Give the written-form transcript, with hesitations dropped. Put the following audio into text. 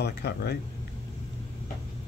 I cut, right?